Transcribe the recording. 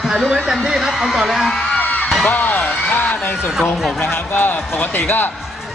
ถ่ายรูปไว้เต็มที่ครับเอาก่อนเลยอ่ะ ก็ถ้าในส่วนตัวของผมนะครับ ก็ปกติก็